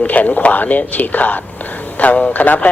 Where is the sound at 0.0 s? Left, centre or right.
Left.